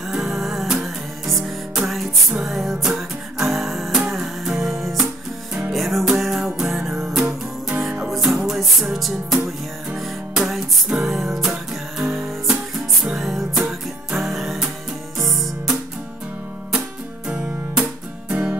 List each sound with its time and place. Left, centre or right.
0.1 s music: centre
17.3 s guitar: centre
18.3 s music: centre